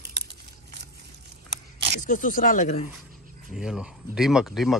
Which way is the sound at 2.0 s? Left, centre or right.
Left.